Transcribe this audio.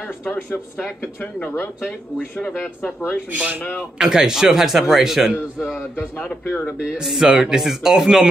Starship stack continuing to rotate. We should have had separation by now. Okay, should have had separation. This does not appear to be. So this is off nominal.